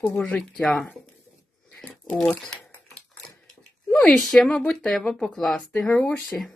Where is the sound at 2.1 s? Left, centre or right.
Centre.